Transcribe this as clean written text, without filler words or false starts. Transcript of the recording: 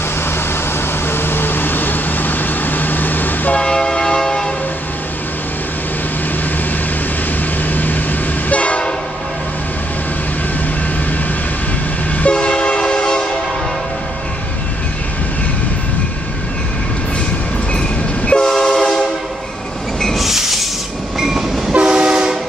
(no speech)